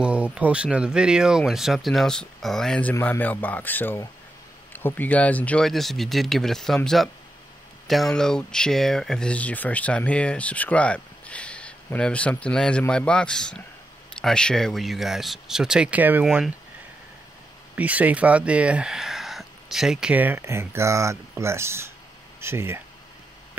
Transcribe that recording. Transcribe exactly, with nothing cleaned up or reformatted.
We'll post another video when something else lands in my mailbox. So hope you guys enjoyed this. If you did, give it a thumbs up, download, share. If this is your first time here, subscribe. Whenever something lands in my box, I share it with you guys. So take care, everyone. Be safe out there. Take care and God bless. See ya.